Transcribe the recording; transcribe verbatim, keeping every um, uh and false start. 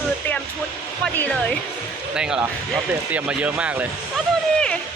คือเตรียมชุดพอดีเลย ได้เหรอเราเตรียมเตรียมมาเยอะมากเลย ก็ดูดิ